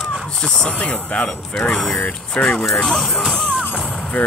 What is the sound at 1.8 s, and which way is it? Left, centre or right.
Speech, centre.